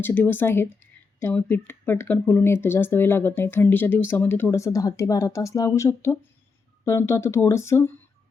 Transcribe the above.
दिवस आहेत, त्यामुळे पीठ पटकन फुलून येतं, जास्त वेळ लागत नाही. थंडीच्या दिवसामध्ये थोडंसं 10 ते 12 तास लागू शकतो, परंतु आता थोडंसं.